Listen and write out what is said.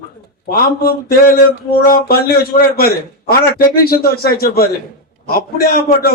பாம்பு தேளு பூரா பல்லி வச்சு கூட இருப்பாரு. ஆனா டெக்னீஷியன் வச்சு வச்சிருப்பாரு. அப்படியாப்பட்ட.